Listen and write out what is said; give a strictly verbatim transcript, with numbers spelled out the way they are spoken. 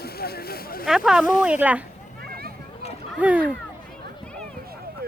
อ่ะพอหมูอีกล่ะ อืม